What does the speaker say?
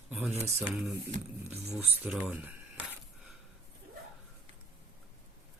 One są dwustronne.